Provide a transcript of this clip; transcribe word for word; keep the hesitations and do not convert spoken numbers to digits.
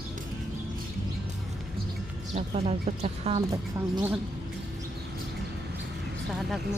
แล้วก็เราก็จะข้ามไปฝั่งโน้น ศาลหลักเมือง